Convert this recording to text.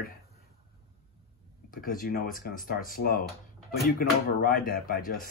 Because you know it's going to start slow. But you can override that by just